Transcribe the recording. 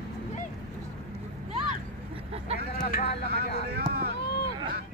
Prendere la palla magari.